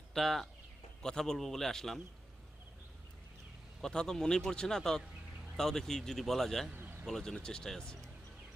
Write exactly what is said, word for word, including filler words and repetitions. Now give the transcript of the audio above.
একটা কথা বলবো বলে আসলাম। কথা তো মনেই পড়ছে না, তাও তাও দেখি যদি বলা যায়, বলার জন্য চেষ্টায় আছি।